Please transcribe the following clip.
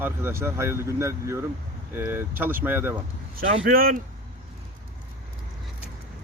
Arkadaşlar hayırlı günler diliyorum. Çalışmaya devam. Şampiyon.